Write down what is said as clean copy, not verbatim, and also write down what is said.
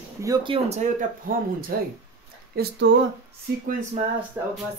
यो के हुन्छ, एउटा फर्म हुन्छ है, यस्तो सिक्वेन्समा अथवा।